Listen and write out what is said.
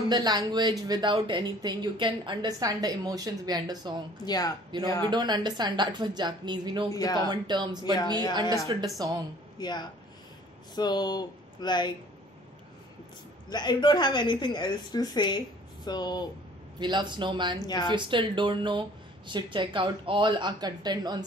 The language, without anything, you can understand the emotions behind the song. Yeah. You know, we don't understand that much Japanese. We know the common terms, but we understood the song. Yeah. So, like, I don't have anything else to say. So, we love Snowman. Yeah. If you still don't know, you should check out all our content on